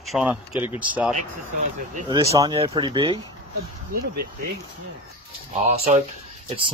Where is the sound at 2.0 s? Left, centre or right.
Centre.